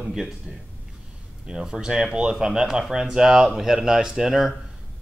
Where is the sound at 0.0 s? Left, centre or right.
Centre.